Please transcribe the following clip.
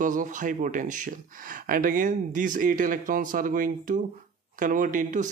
Because of high potential. And again these 8 electrons are going to convert into